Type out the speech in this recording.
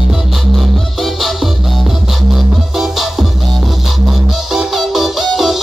(no speech)